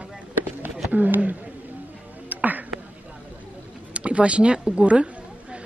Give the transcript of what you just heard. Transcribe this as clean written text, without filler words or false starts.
Ach. I właśnie u góry.